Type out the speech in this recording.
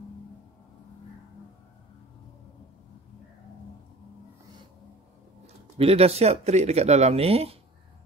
Bila dah siap thread dekat dalam ni,